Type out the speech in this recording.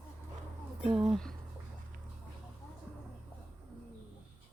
তো।